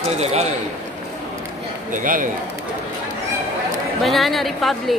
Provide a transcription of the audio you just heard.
The gallery. The gallery. Banana Republic.